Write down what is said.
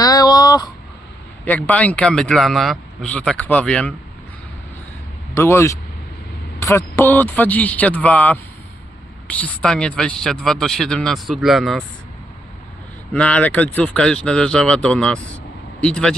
Minęło jak bańka mydlana, że tak powiem. Było już po 22, przy stanie 22 do 17 dla nas. No ale końcówka już należała do nas. I